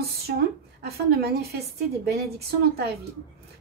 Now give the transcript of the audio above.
Afin de manifester des bénédictions dans ta vie.